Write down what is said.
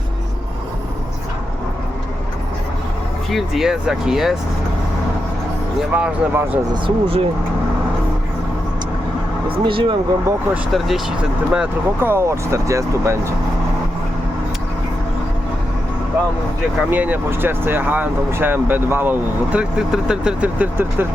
Filtr jest jaki jest. Nieważne, ważne, że służy. Zmierzyłem głębokość 40 cm, około 40 będzie. Tam gdzie kamienie po ścieżce jechałem, to musiałem B2, bo tryk, tryk, tryk, tryk, tryk, tryk, tryk, tryk.